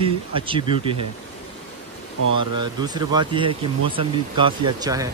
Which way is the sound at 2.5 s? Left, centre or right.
Centre.